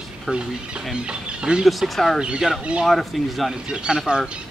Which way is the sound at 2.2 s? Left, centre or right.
Right.